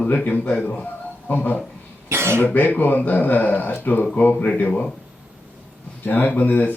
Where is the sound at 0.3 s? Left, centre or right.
Left.